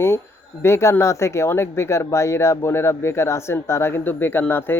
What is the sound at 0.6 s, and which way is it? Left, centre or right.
Speech, left.